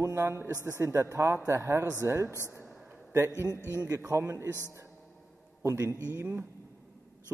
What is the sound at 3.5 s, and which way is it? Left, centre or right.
Speech, left.